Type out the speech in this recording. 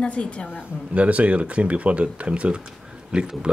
他自己脚了。 That's why you got to clean before the hamster lick the blood.